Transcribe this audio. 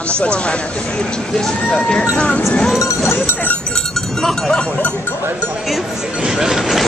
On the 4Runner. Here it comes. Oops.